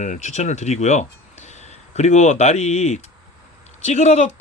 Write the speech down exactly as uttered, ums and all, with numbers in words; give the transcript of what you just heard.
추천을 드리고요. 그리고 날이 찌그러졌.